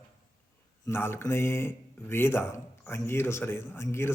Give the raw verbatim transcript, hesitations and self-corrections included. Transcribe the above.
ನಾಲ್ಕನೇ ವೇದ ಅಂಗೀರಸರೇ ಅಂಗೀರಸ.